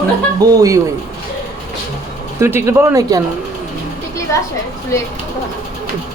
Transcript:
বই ওই তুমি টিকলি বলো না কেন? টিকলি বাসায় খুলে।